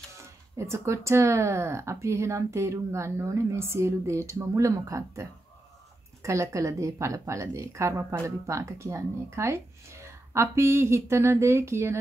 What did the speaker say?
එතකොට අපි එහෙනම් තේරුම් ගන්න ඕනේ මේ සියලු දේටම මුල මොකක්ද? කළ කළ දේ ඵල ඵල දේ. කර්මඵල විපාක කියන්නේ ඒකයි. අපි හිතන දේ කියන